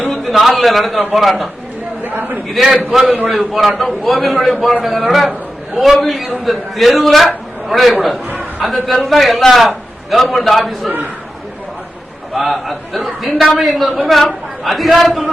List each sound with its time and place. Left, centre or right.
0.1 s a man's voice: centre
2.0 s a sound: right
2.5 s a man's voice: centre
12.3 s a man's voice: centre